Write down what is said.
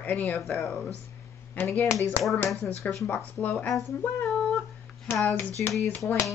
Any of those. And again, these ornaments in the description box below as well has Judy's link.